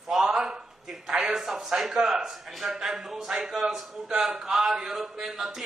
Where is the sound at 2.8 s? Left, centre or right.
Centre.